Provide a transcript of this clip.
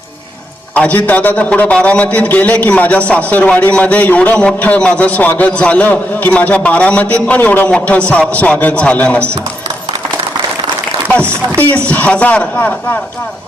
अजित दादा तर पुढे बारामतीत गेले की माझ्या सासरवाडीमध्ये एवढं मोठं माझं स्वागत झालं की माझ्या बारामतीत पण एवढं मोठं स्वागत झालं नसेल. 35,000.